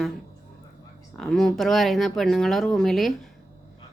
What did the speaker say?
മൂപ്പർ പറയുന്ന പെണ്ണുങ്ങളെ റൂമിൽ.